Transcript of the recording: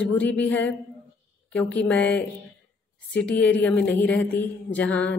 मजबूरी भी है क्योंकि मैं सिटी एरिया में नहीं रहती जहाँ।